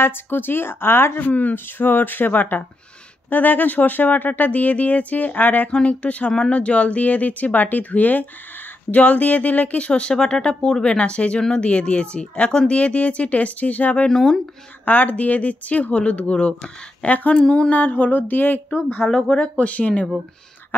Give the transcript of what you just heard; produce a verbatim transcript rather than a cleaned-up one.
কুচি আর সর্ষে বাটা। তো দেখেন সর্ষে বাটাটা দিয়ে দিয়েছি। আর এখন একটু সামান্য জল দিয়ে দিচ্ছি বাটি ধুয়ে। জল দিয়ে দিলে কি সর্ষে বাটাটা পুড়বে না, সেই জন্য দিয়ে দিয়েছি। এখন দিয়ে দিয়েছি টেস্ট হিসাবে নুন, আর দিয়ে দিচ্ছি হলুদ গুঁড়ো। এখন নুন আর হলুদ দিয়ে একটু ভালো করে কষিয়ে নেব।